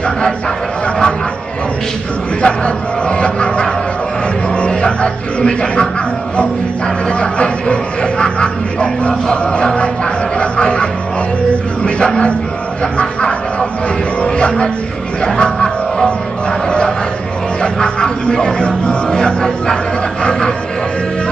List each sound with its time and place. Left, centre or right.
2.4 s music: left
4.6 s speech: left
7.1 s music: left
11.8 s speech: left
13.0 s a sound: left
15.2 s music: left
17.6 s a man's voice: left
19.0 s music: left